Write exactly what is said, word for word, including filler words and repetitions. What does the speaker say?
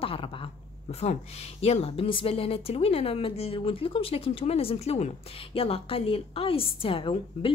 تاع الربعه، مفهوم؟ يلا، بالنسبة لهنا التلوين، أنا ما لونت لكمش لكن نتوما لازم تلونوا. يلا، قال لي ال eyes تاعو.